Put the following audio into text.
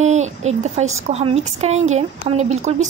एक दफ़ा इसको हम मिक्स करेंगे। हमने बिल्कुल भी।